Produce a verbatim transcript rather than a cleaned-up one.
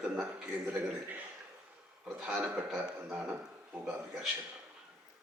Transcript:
കേന്ദ്രങ്ങളിൽ പ്രധാനപ്പെട്ട ഒന്നാണ് മൂകാംബിക ക്ഷേത്രം.